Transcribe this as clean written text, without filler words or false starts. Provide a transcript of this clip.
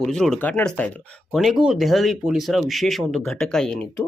ಪೊಲೀಸರು ಹುಡುಕಾಟ ನಡೆಸ್ತಾ ಇದ್ರು. ಕೊನೆಗೂ ದೆಹಲಿ ಪೊಲೀಸರ ವಿಶೇಷ ಒಂದು ಘಟಕ ಏನಿತ್ತು.